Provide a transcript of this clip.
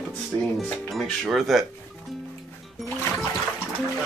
It stings. I make sure that.